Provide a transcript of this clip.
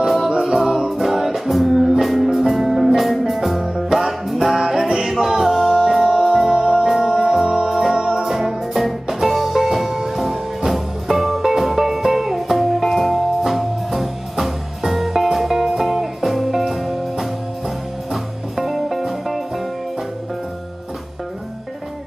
The long night through, but not anymore.